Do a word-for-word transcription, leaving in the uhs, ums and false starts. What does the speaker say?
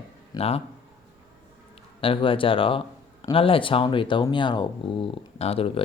နော်နောက်တစ်ခုကကြတော့ငါလက်ချောင်းတွေသုံးမရတော့ဘူးနော်သူတို့ပြော။